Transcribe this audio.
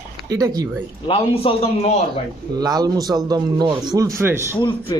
এটা কি ভাই? লাল মুসালদম নর ভাই। লাল মুসালদম নর, full fresh. Full fresh.